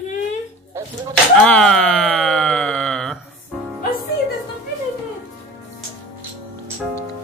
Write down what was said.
Ah. But see, there's no.